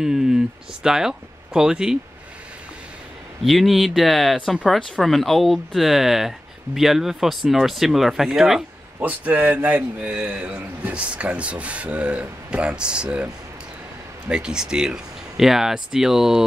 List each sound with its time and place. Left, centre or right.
0.0 s speech: centre
3.4 s speech: centre
9.0 s speech: right
14.3 s speech: centre